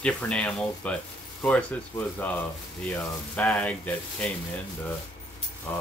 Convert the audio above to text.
Different animals, but of course this was the bag that came in, the